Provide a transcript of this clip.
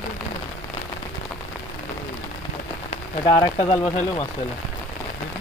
এটা আর একটা জাল বসাইলেও মাছ পেলাম।